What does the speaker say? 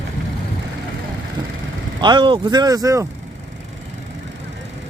아이고, 고생하셨어요.